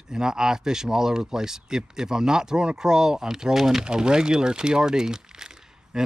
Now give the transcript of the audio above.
And I fish them all over the place. If I'm not throwing a crawl, I'm throwing a regular TRD. And